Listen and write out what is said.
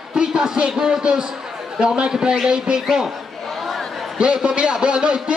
30 segundos. Dá o mic pra ele aí, Bacon. E aí, família, boa noite.